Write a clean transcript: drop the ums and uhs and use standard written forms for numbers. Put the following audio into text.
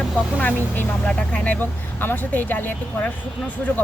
কখনো আমি এই মামলাটা খাই না এবং আমার সাথে এই জালিয়াতি করার কোনো সুযোগ।